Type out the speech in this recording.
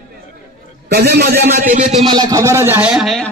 कजे मजामा ते बी तुम्हाला खबरच आहे.